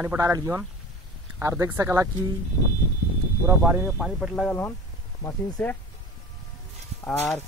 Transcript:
पानी पटा रही हन। और देख सकला कि पूरा बारी में पानी पट लगल हन मशीन से। और।